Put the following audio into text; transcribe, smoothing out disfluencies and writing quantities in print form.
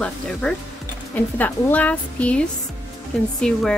Left over. And for that last piece, you can see where